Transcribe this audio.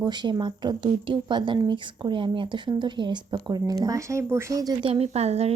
বসে মাত্র দুইটি উপাদান মিক্স করে আমি এত সুন্দর হেয়ার স্পা করে নিলাম। বাসায় বসেই যদি আমি পার্লারের।